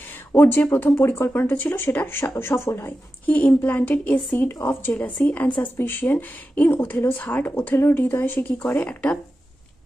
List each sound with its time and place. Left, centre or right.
0.3 s speech: left
3.3 s a woman's voice: left